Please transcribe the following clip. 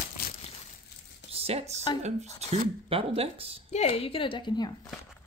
sets of 2 battle decks? Yeah, you get a deck in here.